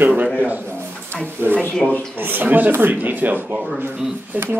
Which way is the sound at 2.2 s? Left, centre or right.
Right.